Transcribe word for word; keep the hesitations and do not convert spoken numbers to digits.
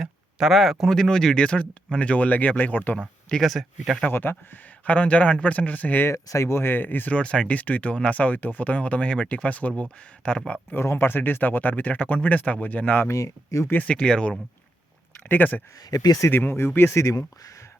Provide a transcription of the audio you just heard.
তারা কোনোদিনও জিডিএসের মানে জবর লাগিয়ে অ্যাপ্লাই করতো না, ঠিক আছে? এটা একটা কথা। কারণ যারা হান্ড্রেড পার্সেন্ট আছে, হে চাইব হে ইসরোর সায়েন্টিস্ট হইতো, নাসা হইতো। প্রথমে প্রথমে হে মেট্রিক পাস করবো, তার ওরকম পার্সেন্টেজ থাকবো, তার ভিতরে একটা কনফিডেন্স থাকবো যে না, আমি ইউপিএসসি ক্লিয়ার করবো, ঠিক আছে? এপিএসসি দিমু, ইউপিএসসি দিমু।